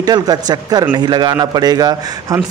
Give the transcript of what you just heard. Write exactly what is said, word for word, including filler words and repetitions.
का चक्कर नहीं लगाना पड़ेगा। हम।